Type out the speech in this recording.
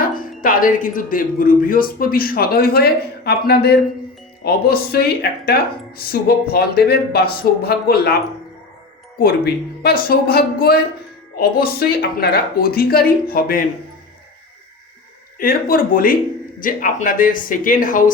তাদের কিন্তু দেবগুরু বৃহস্পতি সদয় হয়ে আপনাদের অবশ্যই একটা শুভ ফল দেবে বা সৌভাগ্য লাভ করবে বা সৌভাগ্যের অবশ্যই আপনারা অধিকারী হবেন। এরপর বলি যে আপনাদের সেকেন্ড হাউস।